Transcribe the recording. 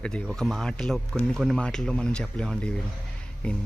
ఇది ఒక మాటలో, కొన్ని కొన్ని మాటల్లో మనం చెప్పలేమండి. ఇవి.